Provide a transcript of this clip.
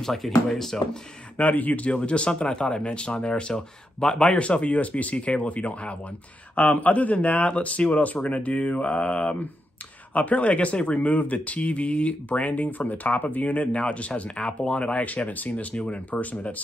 Like anyways, so not a huge deal, but just something I thought I mentioned on there. So buy yourself a USB-C cable if you don't have one. Other than that, let's see what else we're going to do. Apparently, I guess they've removed the TV branding from the top of the unit, and now it just has an Apple on it. I actually haven't seen this new one in person, but that's